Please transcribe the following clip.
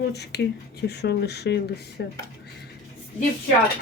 Ті, що лишилися. Дівчат.